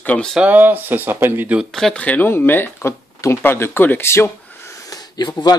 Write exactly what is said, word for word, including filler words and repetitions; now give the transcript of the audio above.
Comme ça, ça ne sera pas une vidéo très très longue, mais quand on parle de collection, il faut pouvoir